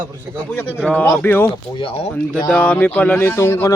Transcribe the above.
Grabe oh. Ang dadami pala nitong.